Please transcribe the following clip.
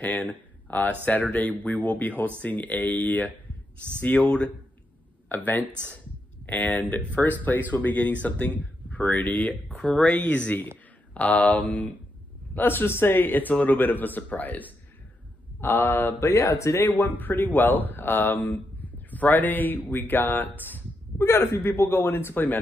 Saturday, we will be hosting a sealed event, and first place will be getting something pretty crazy. Let's just say it's a little bit of a surprise. But yeah, today went pretty well. Friday, we got a few people going into play.